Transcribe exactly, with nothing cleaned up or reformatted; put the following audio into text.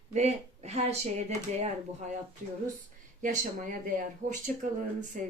Ve her şeye de değer bu hayat diyoruz. Yaşamaya değer. Hoşça kalın sevgili.